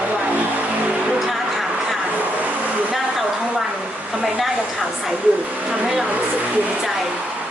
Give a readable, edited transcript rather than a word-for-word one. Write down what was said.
วัน ลูกค้าถามค่ะ อยู่หน้าเตาทั้งวันทำไมหน้ายังขาวใสอยู่ทำให้เรารู้สึกภูมิใจ